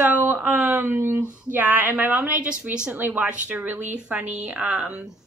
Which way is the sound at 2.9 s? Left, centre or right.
Right.